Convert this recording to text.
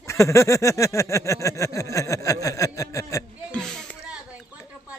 Bien asegurado en cuatro.